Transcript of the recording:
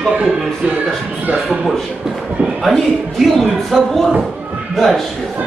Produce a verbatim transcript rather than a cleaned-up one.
Попробуем сделать наше государство больше. Они делают забор дальше.